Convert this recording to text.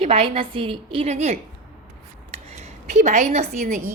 P-1은 1, P-2는